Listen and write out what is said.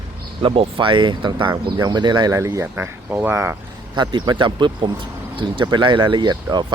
ระบบไฟต่างๆ ผมยังไม่ได้ไล่รายละเอียดนะ เพราะว่าถ้าติดมาจำปุ๊บผมถึงจะไปไล่รายละเอียดไฟ